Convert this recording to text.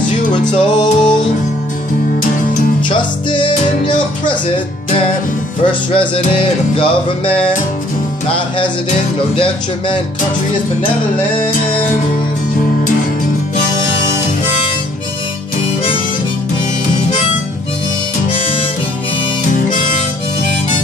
You were told. Trust in your president, first resident of government. Not hesitant, no detriment, country is benevolent.